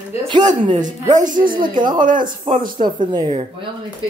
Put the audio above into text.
Goodness gracious, look at all that fun stuff in there. Well, let me fix.